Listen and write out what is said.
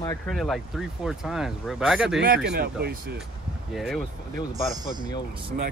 My credit like 3-4 times, bro. But I got the increase. Smacking that boy shit. Yeah, they was about to fuck me over. Smack.